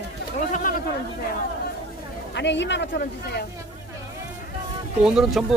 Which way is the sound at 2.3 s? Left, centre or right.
Left.